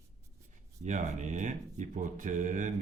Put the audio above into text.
Yani hipotenüs.